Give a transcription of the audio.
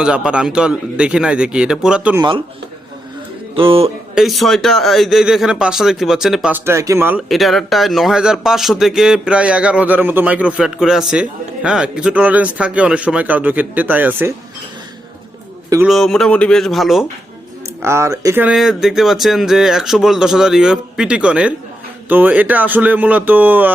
Japan, আমি তো আর দেখি নাই, দেখি এটা পুরাতন মাল। তো এই ছয়টা, এই যে এখানে পাঁচটা দেখতে পাচ্ছেন, এই পাঁচটা একই মাল। এটা আর একটা 9500 থেকে প্রায় 11,000-এর মতো মাইক্রোফ্যারাড করে আছে। হ্যাঁ, কিছু টলারেন্স থাকে অনেক সময় কার্যক্ষেত্রে, তাই আছে। এগুলো মোটামুটি বেশ ভালো। আর এখানে দেখতে পাচ্ছেন যে 100 ভোল্ট 10,000 ইউএফ পিটিকনের। তো এটা আসলে মূলত